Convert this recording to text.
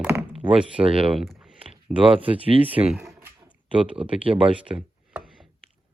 80 гривень. 28. Тут отаке, бачите.